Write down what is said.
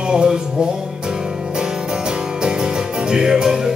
Has won. Give us.